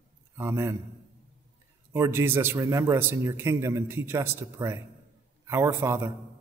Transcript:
Amen. Lord Jesus, remember us in your kingdom and teach us to pray. Our Father,